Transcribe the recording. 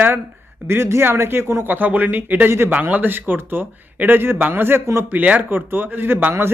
বিরুদ্ধে আমরা কি কোনো কথা বলিনি। এটা যদি বাংলাদেশ করতো, এটা যদি বাংলাদেশের কোনো প্লেয়ার করতো, এটা যদি বাংলাদেশের।